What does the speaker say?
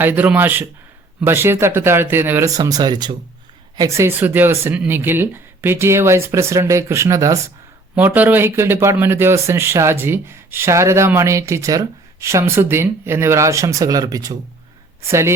ഹൈദർമാഷ്, ബഷീർ തട്ടുതാഴത്ത് എന്നിവർ സംസാരിച്ചു. എക്സൈസ് ഉദ്യോഗസ്ഥൻ Nikhil, PTA vice president Krishnadas, motor vehicle department ഉദ്യോഗസ്ഥൻ ഷാജി, ശാരദ മണി ടീച്ചർ, ഷംസുദ്ദീൻ എന്നിവർ ആശംസകൾ അർപ്പിച്ചു. സലീം.